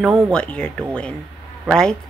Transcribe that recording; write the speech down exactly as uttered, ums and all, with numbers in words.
Know what you're doing, right?